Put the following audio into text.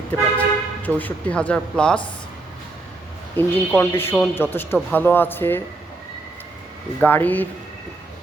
দেখতে পাচ্ছেন 64,000 plus. Engine condition যথেষ্ট ভালো আছে গাড়ির।